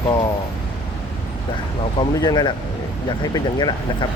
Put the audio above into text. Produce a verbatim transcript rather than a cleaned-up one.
ก็ นะเราก็ไม่รู้ยังไงแหละอยากให้เป็นอย่างนี้แหละนะครับ